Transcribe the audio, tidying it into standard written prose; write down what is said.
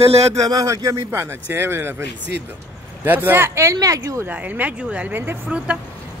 Le da trabajo aquí a mi pana, chévere, la felicito. O sea, él me ayuda, él vende fruta.